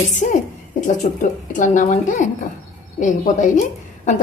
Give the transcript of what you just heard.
వేసి ఇట్లా చుట్టూ ఇట్లా అన్నామంటే ఇంకా వేగిపోతాయి. అంత.